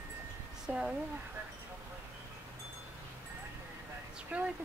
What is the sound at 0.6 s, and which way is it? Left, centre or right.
Speech, centre.